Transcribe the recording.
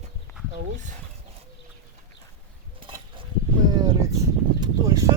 А ось перець. Той, що